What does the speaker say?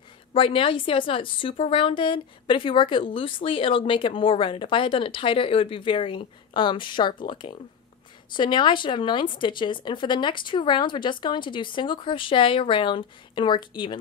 Right now, you see how it's not super rounded, but if you work it loosely, it'll make it more rounded. If I had done it tighter, it would be very sharp looking. So now I should have 9 stitches, and for the next 2 rounds, we're just going to do single crochet around and work evenly.